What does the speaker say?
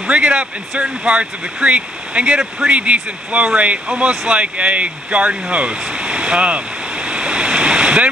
Rig it up in certain parts of the creek and get a pretty decent flow rate, almost like a garden hose. Then